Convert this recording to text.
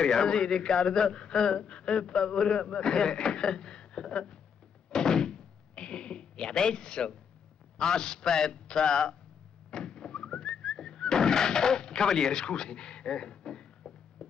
Così, Riccardo, per favore, mamma mia. E adesso? Aspetta. Oh, cavaliere, scusi.